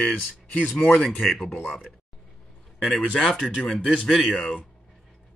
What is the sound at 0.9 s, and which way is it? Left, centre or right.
Speech, centre.